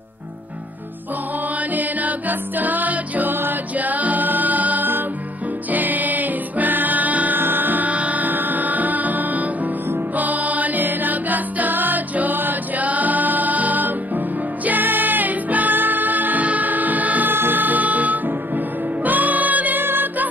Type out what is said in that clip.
Born in Augusta, Georgia, James Brown. Born in Augusta, Georgia, James Brown. Born in Augusta.